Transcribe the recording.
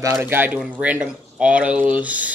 About a guy doing random autos.